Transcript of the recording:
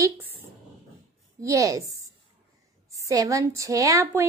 6, yes. 7 છે આ.